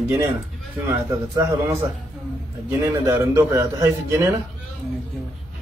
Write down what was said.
الجنينة فيما أعتقد، صح ولا ما صح؟ الجنينة دار اندوكا يا حي في الجنينة؟ من الجبل.